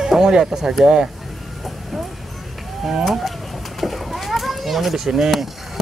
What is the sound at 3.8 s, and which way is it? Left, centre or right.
Children playing, centre.